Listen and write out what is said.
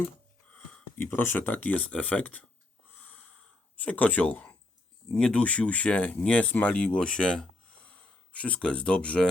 I proszę, taki jest efekt, że kocioł nie dusił się, nie smaliło się, wszystko jest dobrze.